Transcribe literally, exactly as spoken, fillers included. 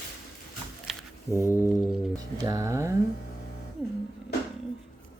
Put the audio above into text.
오, 시작.